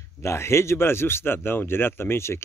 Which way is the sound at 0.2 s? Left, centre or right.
Left.